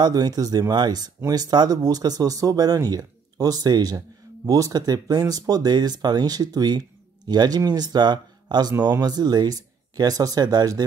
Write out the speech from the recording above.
Entre os demais, um Estado busca sua soberania, ou seja, busca ter plenos poderes para instituir e administrar as normas e leis que a sociedade.